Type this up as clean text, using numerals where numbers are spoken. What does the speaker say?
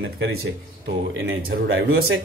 મહેનત કરી છે તો એને જરૂર આવડ્યું હશે.